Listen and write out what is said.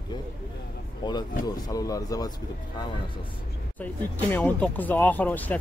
Holati zo'r, salonlari заводской turibdi, hamma narsasi. 2019da oxiri ishlab.